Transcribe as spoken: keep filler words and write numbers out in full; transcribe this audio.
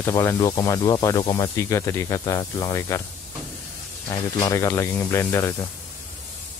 Ketebalan dua koma dua apa dua koma tiga tadi kata tulang regar. Nah, itu tulang regar lagi ngeblender itu.